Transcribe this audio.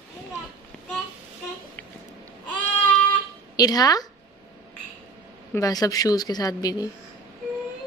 इरहा बस अब शूज़ के साथ बिजी।